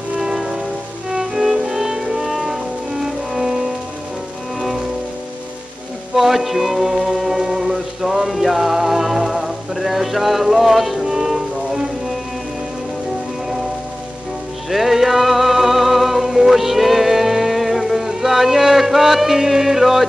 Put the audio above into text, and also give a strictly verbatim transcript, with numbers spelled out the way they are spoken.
Počul som ja prežalostnú novinu, že ja musím zanechať.